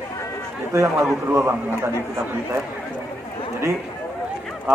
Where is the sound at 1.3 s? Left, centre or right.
Right.